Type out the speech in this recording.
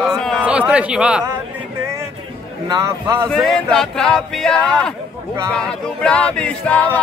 Só os trechinhos, vá. Na fazenda Trapiá, o gado brabo estava.